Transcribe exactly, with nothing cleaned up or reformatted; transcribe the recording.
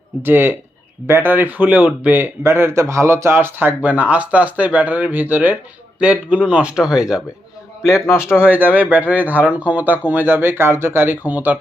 যে ব্যাটারি ফুলে উঠবে, ব্যাটারিতে ভালো চার্জ থাকবে না, আস্তে আস্তে ব্যাটারির ভিতরের প্লেটগুলো নষ্ট হয়ে যাবে, প্লেট নষ্ট হয়ে যাবে, ব্যাটারির ধারণ ক্ষমতা কমে যাবে, কার্যকারী ক্ষমতা।